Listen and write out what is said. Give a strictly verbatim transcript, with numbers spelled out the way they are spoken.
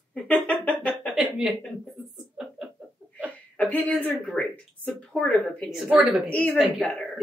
Opinions. Opinions are great. Supportive opinions. Supportive opinions. Even better.